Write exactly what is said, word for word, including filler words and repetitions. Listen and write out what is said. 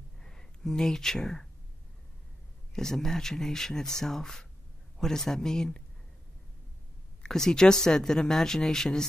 Nature is imagination itself. What does that mean? Because he just said that imagination is